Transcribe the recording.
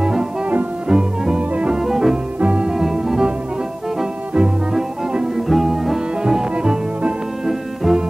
(no speech)